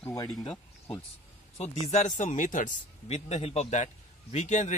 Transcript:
Providing the holes. So these are some methods with the help of that we can.